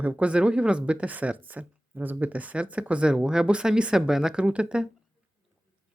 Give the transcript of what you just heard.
В козерогів розбите серце. Розбите серце, козероги, або самі себе накрутите.